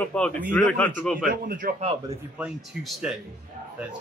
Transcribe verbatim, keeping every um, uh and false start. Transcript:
Drop out, it's really I mean, you don't wanna, you hard to go back. don't want to drop out, but if you're playing to stay, then it's